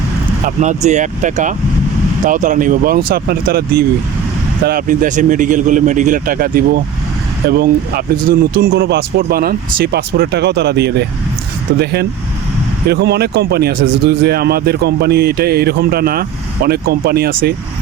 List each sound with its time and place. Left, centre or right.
0.4 s speech: right